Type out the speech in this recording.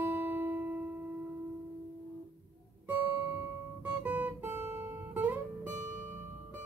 (no speech)